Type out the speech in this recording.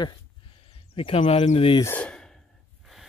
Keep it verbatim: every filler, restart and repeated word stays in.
We come out into these.